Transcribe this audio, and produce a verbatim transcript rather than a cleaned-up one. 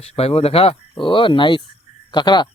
ভাইবো দেখা, ও নাইস কাঁকড়া।